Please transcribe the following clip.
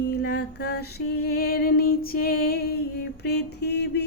আকাশের নিচে পৃথিবী।